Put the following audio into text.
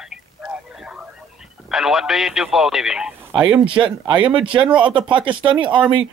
And what do you do for a living? I am a general of the Pakistani army.